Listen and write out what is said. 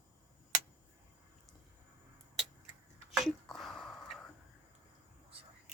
Чик.